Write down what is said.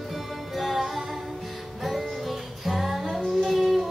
แปล มันไม่แค่และไม่